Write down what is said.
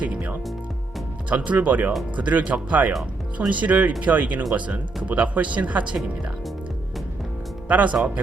이며 전투를 벌여 그들을 격파하여 손실을 입혀 이기는 것은 그보다 훨씬 하책입니다. 따라서.